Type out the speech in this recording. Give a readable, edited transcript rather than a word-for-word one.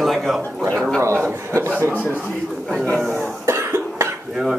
Let go. Right or wrong. You know,